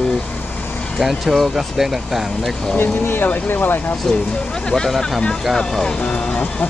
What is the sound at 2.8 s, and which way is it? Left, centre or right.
Speech, left.